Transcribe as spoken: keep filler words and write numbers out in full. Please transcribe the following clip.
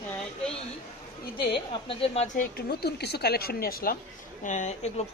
এই ঈদে আপনাদের মাঝে একটু নতুন কিছু কালেকশন নিয়ে আসলাম। এগুলো।